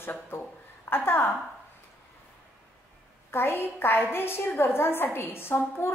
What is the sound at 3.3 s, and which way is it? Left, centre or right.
A woman's voice, left.